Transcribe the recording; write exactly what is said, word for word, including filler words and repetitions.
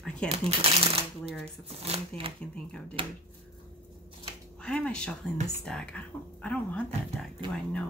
I can't think of any of the lyrics. That's the only thing I can think of, dude. Why am I shuffling this deck? I don't I don't want that deck. Do I know?